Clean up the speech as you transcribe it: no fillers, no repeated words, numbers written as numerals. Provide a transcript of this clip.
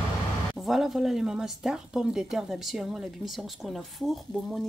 Voilà, voilà les mamas stars, pomme de terre na biso yango nabimisi yango sikoyo na four. Bomoni.